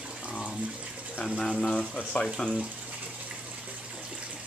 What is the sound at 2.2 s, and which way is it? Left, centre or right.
Speech, left.